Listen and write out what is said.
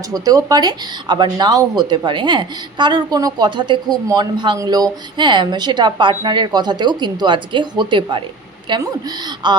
হতেও পারে, আবার নাও হতে পারে। হ্যাঁ, কারোর কোনো কথাতে খুব মন ভাঙলো, হ্যাঁ, সেটা পার্টনারের কথাতেও কিন্তু আজকে হতে পারে, কেমন?